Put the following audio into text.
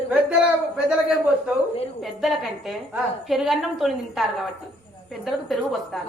పెద్దలకేం పోస్తావు? పెద్దల కంటే పెరుగన్నంతో తింటారు కాబట్టి పెద్దలకు పెరుగు వస్తారు.